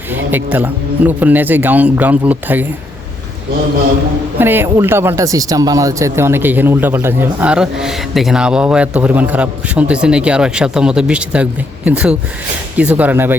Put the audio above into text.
একতলা, উপরে নিচে গ্রাউন্ড ফ্লোর থাকে। মানে উল্টাপাল্টা সিস্টেম বানাতে চাইতে অনেকে এখানে উল্টাপাল্টা সিস্টেম। আর দেখেন আবহাওয়া এত পরিমাণ খারাপ, শুনতেছি নাকি আরও এক সপ্তাহ মতো বৃষ্টি থাকবে, কিন্তু কিছু করে না ভাই।